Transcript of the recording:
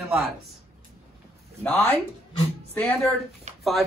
Lattice. 9, standard, 5.